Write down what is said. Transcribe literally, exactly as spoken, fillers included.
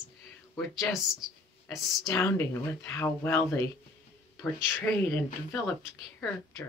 were just astounding with how well they portrayed and developed character.